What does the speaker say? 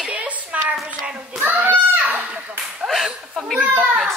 Maar we zijn op dit moment familie Badmuts.